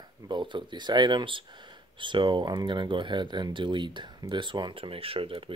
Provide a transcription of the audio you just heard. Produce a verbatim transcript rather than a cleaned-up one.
both of these items. So I'm gonna go ahead and delete this one to make sure that we